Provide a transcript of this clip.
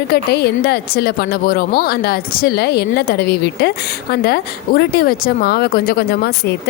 கொழுக்கட்டை எந்த அச்சில் பண்ண போகிறோமோ அந்த அச்சில் எண்ணெய் தடவி விட்டு அந்த உருட்டி வச்ச மாவை கொஞ்சம் கொஞ்சமாக சேர்த்து.